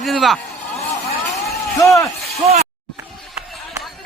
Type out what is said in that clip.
இருக்குதுப்பா.